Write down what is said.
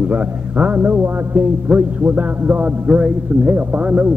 I know I can't preach without God's grace and help. I know.